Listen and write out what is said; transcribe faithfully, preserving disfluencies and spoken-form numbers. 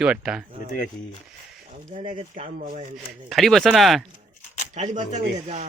वाटता. भेटू कशी? अवजाड्यागत काम बाबा यांचं. खाली बसा ना. खाली बसता म्हणजे.